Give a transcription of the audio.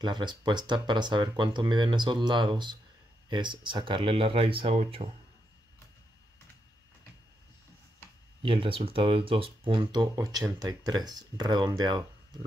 La respuesta para saber cuánto miden esos lados es sacarle la raíz a 8 y el resultado es 2.83 redondeado.